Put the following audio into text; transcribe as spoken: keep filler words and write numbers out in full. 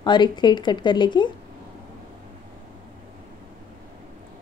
और एक thread cut कर लेंगे।